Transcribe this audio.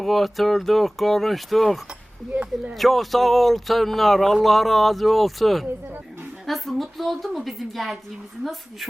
Oturduk, konuştuk. Çok sağ olsunlar. Allah razı olsun. Nasıl mutlu oldu mu bizim geldiğimizi? Nasıl?